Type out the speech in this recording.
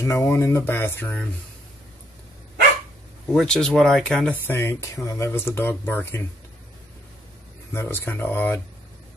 No one in the bathroom, which is what I kind of think. Well, that was the dog barking. That was kind of odd.